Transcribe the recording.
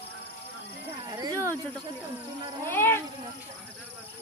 Joljol dakle.